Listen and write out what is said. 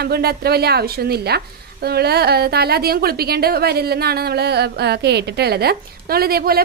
ഷാമ്പുവിന്റെ അത്ര വലിയ ആവശ്യമൊന്നുമില്ല. അപ്പോൾ നമ്മൾ തല അധികം കുളിപ്പിക്കേണ്ടി വരില്ലെന്നാണ് നമ്മൾ കേട്ടിട്ടുള്ളത്. നമ്മൾ ഇതേപോലെ.